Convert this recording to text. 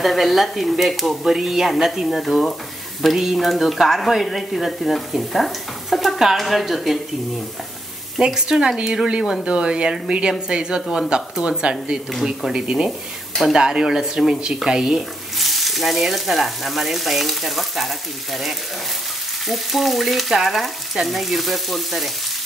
ಅವೆಲ್ಲ ತಿನ್ನಬೇಕು. ಬರೀ ಅನ್ನ ತಿನ್ನೋದು, ಬರೀ ಇನ್ನೊಂದು ಕಾರ್ಬೋಹೈಡ್ರೇಟ್ ಇರೋದು ತಿನ್ನೋದಕ್ಕಿಂತ ಸ್ವಲ್ಪ ಕಾಳುಗಳ ಜೊತೇಲಿ ತಿನ್ನಿ ಅಂತ. ನೆಕ್ಸ್ಟು ನಾನು ಈರುಳ್ಳಿ ಒಂದು 2 ಮೀಡಿಯಮ್ ಸೈಜು ಅಥವಾ ಒಂದು ದಪ್ಪದು ಒಂದು ಸಣ್ಣದು ಇತ್ತು ಕುಯ್ಕೊಂಡಿದ್ದೀನಿ. ಒಂದು 6-7 ಹಸಿರು ಮೆಣಸಿನ್ಕಾಯಿ. ನಾನು ಹೇಳಿದ್ನಲ್ಲ, ನಮ್ಮ ಮನೇಲಿ ಭಯಂಕರವಾಗಿ ಖಾರ ತಿಂತಾರೆ. ಉಪ್ಪು ಹುಳಿ ಖಾರ ಚೆನ್ನಾಗಿರಬೇಕು ಅಂತಾರೆ.